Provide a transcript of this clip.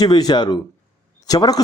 వేశారు. చివరకు.